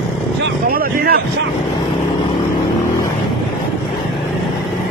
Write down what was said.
上，双方的停下，上。